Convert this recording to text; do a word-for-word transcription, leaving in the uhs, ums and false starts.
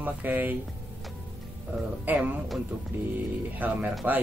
Memakai uh, M untuk di helm merek lain.